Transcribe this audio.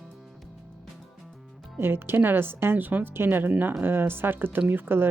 Evet, kenara en son kenarına sarkıttığım yufkaları.